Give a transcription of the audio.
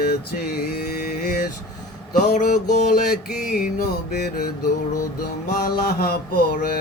তোর গলে কি নবীর দরুদ মালা।